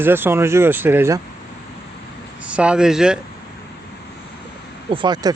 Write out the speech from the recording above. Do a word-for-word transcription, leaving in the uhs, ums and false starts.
Size sonucu göstereceğim. Sadece ufak tefek.